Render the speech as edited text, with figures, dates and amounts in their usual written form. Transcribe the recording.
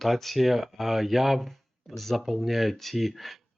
Я заповняю ті.